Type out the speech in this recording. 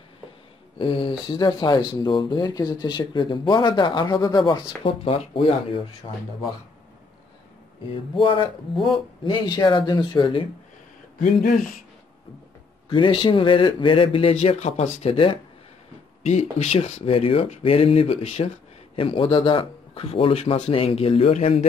Sizler sayesinde oldu. Herkese teşekkür ederim. Bu arada arkada da bak spot var. O yanıyor şu anda bak. Bu ne işe yaradığını söyleyeyim. Gündüz güneşin verebileceği kapasitede bir ışık veriyor. Verimli bir ışık. Hem odada küf oluşmasını engelliyor hem de